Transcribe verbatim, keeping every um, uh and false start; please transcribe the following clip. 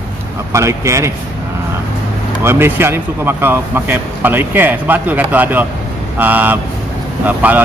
Kepala ikan ni. Ha. Orang Malaysia ni suka makan makan kepala ikan. Sebab tu kata ada uh, kepala.